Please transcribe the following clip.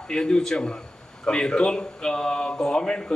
हे दिवचें म्हणून. आनी हेतून गव्हर्मेंट.